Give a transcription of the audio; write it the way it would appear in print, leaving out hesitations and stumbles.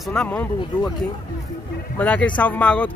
Na mão do Dudu aqui. Mandar aquele salve maroto.